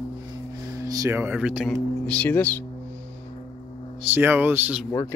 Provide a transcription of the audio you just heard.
See how everything, you see this? See how all this is working?